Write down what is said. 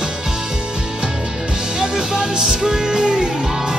Everybody scream!